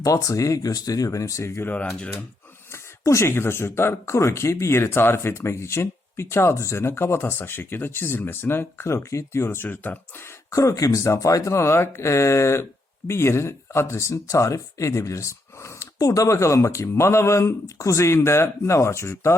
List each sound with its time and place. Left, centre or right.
0.0 s speech: left
1.6 s speech: centre
3.0 s speech: left
10.5 s speech: left
16.0 s speech: left